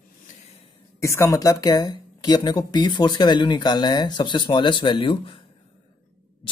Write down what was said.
इसका मतलब क्या है कि अपने को पी फोर्स का वैल्यू निकालना है, सबसे स्मॉलेस्ट वैल्यू।